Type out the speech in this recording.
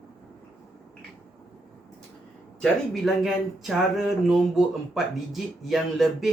Cari bilangan cara nombor 4 digit yang lebih